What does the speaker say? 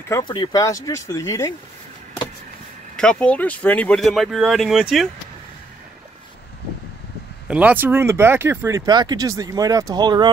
The comfort of your passengers for the heating. Cup holders for anybody that might be riding with you. And lots of room in the back here for any packages that you might have to haul around.